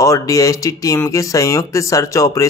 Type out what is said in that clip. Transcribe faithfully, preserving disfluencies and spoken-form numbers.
और D S T team के संयुक्त सर्च ऑपरेशन।